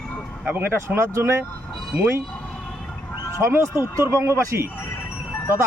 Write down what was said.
এবং এটা শোনার জন্যে মুই সমস্ত উত্তরবঙ্গবাসী তথা।